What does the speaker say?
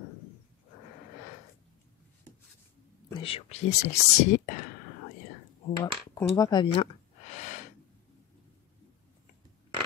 J'ai oublié celle-ci, qu'on voit pas bien.